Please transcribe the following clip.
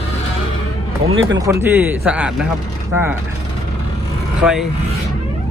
ผมนี่เป็นคนที่สะอาดนะครับ ถ้า ใคร